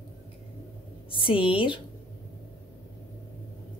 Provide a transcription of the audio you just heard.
سیر.